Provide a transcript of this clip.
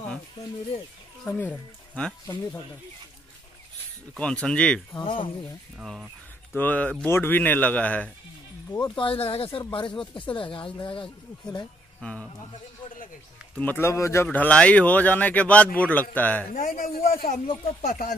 समीर है। हाँ? समीर है। कौन, संजीव? हाँ, समीर है। तो बोर्ड भी नहीं लगा है। बोर्ड तो आज लगाएगा सर, बारिश हुआ तो कैसे लगाएगा? आज लगाएगा, खेल है। हाँ, तो मतलब जब ढलाई हो जाने के बाद बोर्ड लगता है। नहीं, वो हम लोग को पता।